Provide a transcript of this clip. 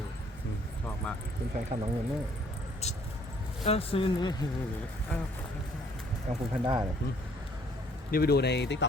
ชอบมาก เป็นแฟนคลับน้องเงินแน่ กังฟูแพนด้าเลย นี่ไปดูใน TikTok.